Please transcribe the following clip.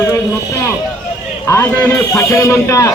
ఈరోజు మొత్తం ఆదోని పట్టణమంతా.